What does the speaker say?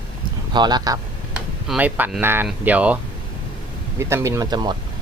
พอแล้วครับ ไม่ปั่นนาน เดี๋ยว วิตามินมันจะหมด